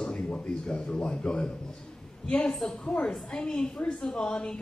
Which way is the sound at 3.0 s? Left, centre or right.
Left.